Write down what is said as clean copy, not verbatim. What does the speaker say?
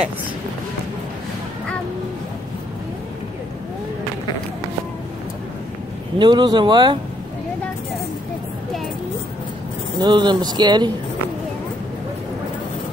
Noodles and what? Noodles and spaghetti. Noodles and spaghetti? Yeah.